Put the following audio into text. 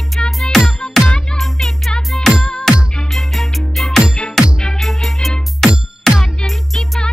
छा गया हो गालों पे छा गया। साजन की बात।